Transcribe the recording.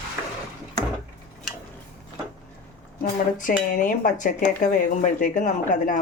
നമ്മുടെ ചേനയും പച്ചക്കയൊക്കെ വേകുമ്പോഴത്തേക്ക് നമുക്കതിന്.